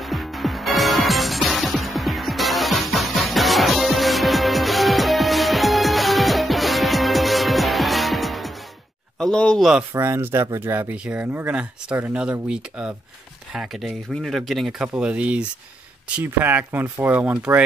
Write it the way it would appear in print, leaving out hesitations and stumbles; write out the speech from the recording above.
Alola friends, Dapper Draby here, and we're gonna start another week of Pack-A-Days. We ended up getting a couple of these, two packed, one foil, one break.